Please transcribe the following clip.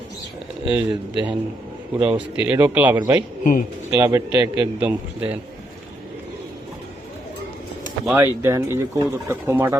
এই যে দেখেন পুরো অস্থির। এটাও ক্লাবের ভাই? ক্লাবের ট্যাগ একদম। দেখেন ভাই, দেখেন এই যে কবুতরটা খোমাটা।